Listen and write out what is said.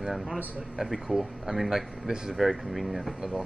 Then. Honestly. That'd be cool. I mean, like, this is a very convenient little.